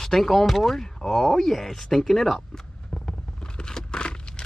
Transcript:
Stink on board? Oh yeah, stinking it up.